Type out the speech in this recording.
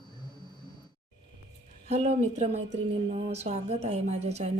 Hello मित्रमैत्रिणींनो, स्वागत आहे माझ्या चॅनल.